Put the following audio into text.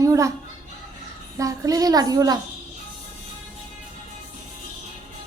ယူလာလာကလေးလေးလာဒီယူလာ။